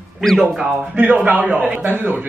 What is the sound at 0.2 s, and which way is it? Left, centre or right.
Speech, centre.